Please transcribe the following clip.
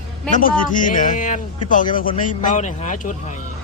น้ำบอกกี่ทีแหม แม่น พี่เปาแกเป็นคนไม่ เปาเนี่ยหาชุดให้